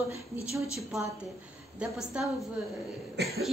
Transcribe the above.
Нічого чіпати, де поставив.